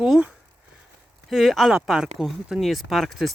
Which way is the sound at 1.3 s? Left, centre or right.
Centre.